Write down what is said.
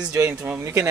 Joint, mom. You can.